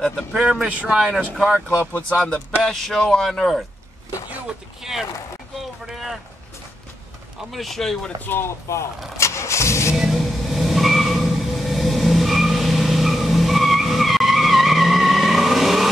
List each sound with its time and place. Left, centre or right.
0.3 s speech: right
1.4 s speech: centre
1.8 s speech: left
2.1 s speech: centre
5.9 s boat: centre
7.3 s speech: centre
8.3 s vehicle: left
9.9 s vehicle: centre